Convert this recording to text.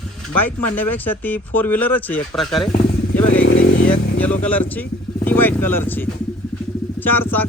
Bike म्हणण्यापेक्षा ती four व्हीलरच आहे एक प्रकारे. हे बघा इकडे, ही एक येलो कलरची, ती व्हाईट कलरची, चार चाक.